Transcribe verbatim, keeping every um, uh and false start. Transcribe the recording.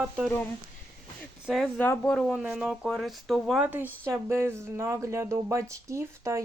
Це заборонено користуватися без нагляду батьків та.